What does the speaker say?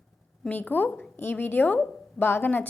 మీకు ఈ వీడియో బాగా నచ్చ.